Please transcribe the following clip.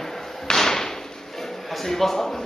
Hast du hier was ab?